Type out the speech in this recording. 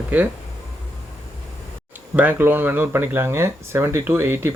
இருக்குது. Bank loan வேணாலும் பண்ணிக்கலாங்க. 70 to 80.